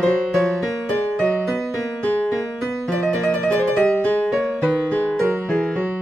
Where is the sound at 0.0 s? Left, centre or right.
Centre.